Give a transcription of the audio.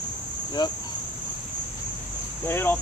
Yep. They hit off.